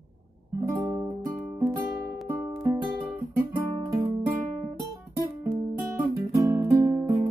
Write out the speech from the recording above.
(no speech)